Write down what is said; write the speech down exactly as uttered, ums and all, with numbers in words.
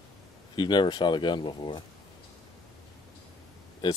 If you've never shot a gun before, it's